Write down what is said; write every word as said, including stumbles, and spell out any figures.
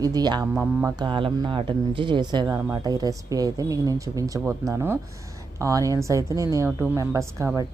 ఇది అమ్మమ్మ కాలం నాటి నుంచి చేసేదనమాట. ఈ రెసిపీ అయితే మీకు నేను చూపించబోతున్నాను. ఆనియన్స్ అయితే నేను టూ మెంబర్స్ కాబట్టి.